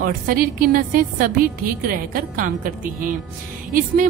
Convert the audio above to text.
और शरीर की नसें सभी ठीक रहकर काम करती हैं। इसमें।